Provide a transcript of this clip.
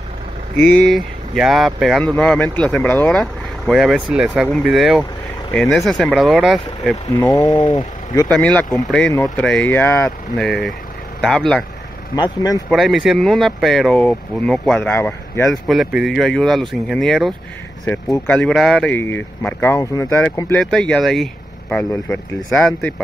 Y ya pegando nuevamente la sembradora, voy a ver si les hago un video. En esas sembradoras, no, yo también la compré, no traía tabla. Más o menos por ahí me hicieron una, pero pues no cuadraba. Ya después le pedí yo ayuda a los ingenieros, se pudo calibrar y marcábamos una hectárea completa y ya de ahí para lo del fertilizante y para